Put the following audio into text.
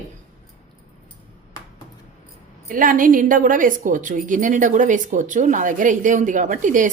బెల్లాన్ని నిండా కూడా వేసుకోవచ్చు, ఈ గిన్నె నిండా కూడా వేసుకోవచ్చు. నా దగ్గర ఇదే ఉంది కాబట్టి ఇదే.